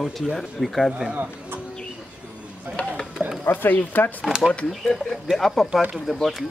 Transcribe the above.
Out here, we cut them. After you've cut the bottle, the upper part of the bottle.